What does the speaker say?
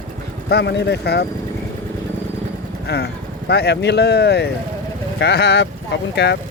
ป้ามานี่เลยครับ ป้าแอบนี่เลย ครับ ขอบคุณครับ